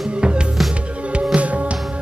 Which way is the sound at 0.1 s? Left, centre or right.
Right.